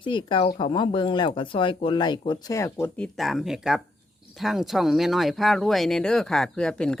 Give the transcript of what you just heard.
เก่าเขามาเบิงแล้วก็ซอยกดไลค์กดแชร์กดติดตามให้กับทางช่องแม่น้อยผ้ารวยในเด้อค่ะ เพื่อเป็น